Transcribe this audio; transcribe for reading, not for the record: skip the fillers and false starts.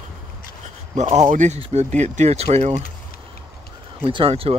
But all this used to be a deer trail. We turned to a